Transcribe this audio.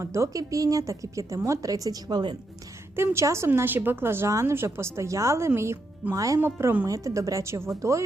До кипіння та кип'ятимо 30 хвилин. Тим часом наші баклажани вже постояли, ми їх маємо промити добряче водою.